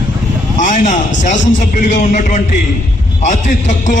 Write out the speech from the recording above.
ఆయన శాసనసభ్యులుగా ఉన్నటువంటి అతి తక్కువ.